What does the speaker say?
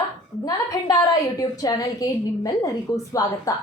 ಜ್ಞಾನ ಭಂಡಾರ ಯೂಟ್ಯೂಬ್ ಚಾನೆಲ್ಗೆ ನಿಮ್ಮೆಲ್ಲರಿಗೂ ಸ್ವಾಗತ.